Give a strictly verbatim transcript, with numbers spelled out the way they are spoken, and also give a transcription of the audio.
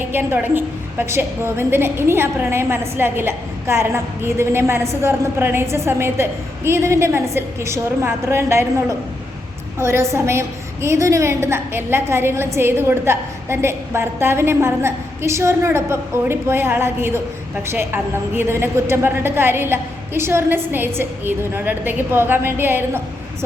പ്രണയിക്കാൻ തുടങ്ങി. പക്ഷെ ഗോവിന്ദിന് ഇനി ആ പ്രണയം മനസ്സിലാകില്ല. കാരണം ഗീതുവിനെ മനസ്സ് തുറന്ന് പ്രണയിച്ച സമയത്ത് ഗീതുവിന്റെ മനസ്സിൽ കിഷോർ മാത്രമേ ഉണ്ടായിരുന്നുള്ളൂ. ഓരോ സമയം ഗീതുവിന് വേണ്ടുന്ന എല്ലാ കാര്യങ്ങളും ചെയ്തു കൊടുത്ത തന്റെ ഭർത്താവിനെ മറന്ന് കിഷോറിനോടൊപ്പം ഓടിപ്പോയ ആളാ ഗീതു. പക്ഷേ അന്നും ഗീതുവിനെ കുറ്റം പറഞ്ഞിട്ട് കാര്യമില്ല. കിഷോറിനെ സ്നേഹിച്ച് ഗീതുവിനോടടുത്തേക്ക് പോകാൻ വേണ്ടിയായിരുന്നു.